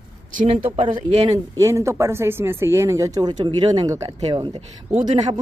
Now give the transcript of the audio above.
지는 똑바로, 얘는 똑바로 서 있으면서 얘는 이쪽으로 좀 밀어낸 것 같아요. 근데 모든 화분.